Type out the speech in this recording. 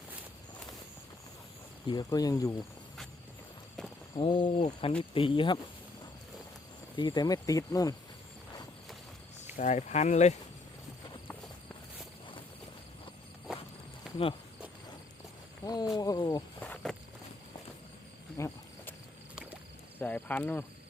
เหยื่อก็ยังอยู่ โอ้คันนี้ตีครับ ตีแต่ไม่ติดนู่น สายพันธุ์เลย เนาะ โอ้ เนี่ย สายพันธุ์นู่น